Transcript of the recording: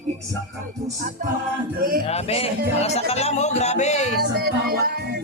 Grabe, mga sakalam oh, grabe.